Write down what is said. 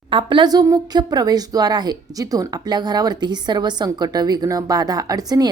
आपला जो मुख्य प्रवेशद्वार आहे, जिथून आपल्या घरावरती ही सर्व संकट, विघ्न, बाधा, अडचणी.